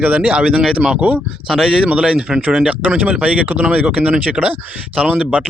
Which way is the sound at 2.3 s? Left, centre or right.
Right.